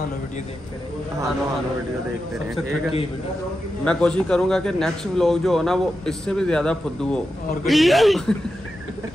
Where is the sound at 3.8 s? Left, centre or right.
Centre.